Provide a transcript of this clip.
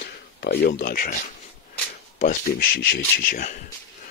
Пойдем дальше. Поспим, чича, чича.